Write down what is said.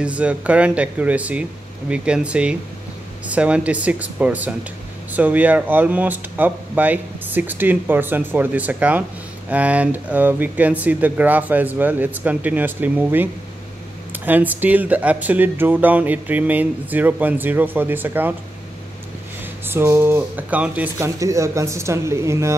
Current accuracy, we can say 76%. So we are almost up by 16% for this account, and we can see the graph as well. It's continuously moving, and still the absolute drawdown, it remains 0.0 for this account. So account is consistently in a